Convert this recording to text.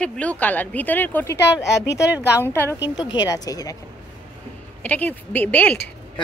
Blue colour, ভিতরের কোটিটার ভিতরের গাউনটারও কিন্তু ঘের আছে, এই যে দেখেন। এটা কি বেল্ট?